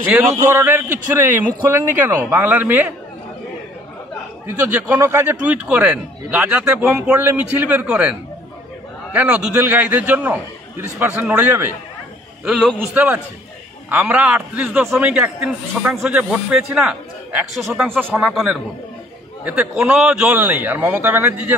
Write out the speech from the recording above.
মেরুকরণের কিচ্ছু নেই, মুখ খোলেননি কেন বাংলার মেয়ে? তিনি তো যে কোনো কাজে টুইট করেন, গাজাতে বোম পড়লে মিছিল বের করেন কেন? দুধেল গাইদের জন্য 30% নড়ে যাবে, লোক বুঝতে পারছে। আমরা 38.13% যে ভোট পেয়েছি না, 100% সনাতনের ভোট, এতে কোনো জল নেই। আর মমতা ব্যানার্জি যে